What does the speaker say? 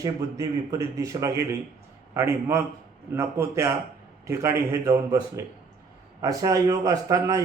बुद्धी विपरीत दिशेला गेली आणि मग नको त्या ठिकाणी हे जाऊन बसले. अशा योग असताना.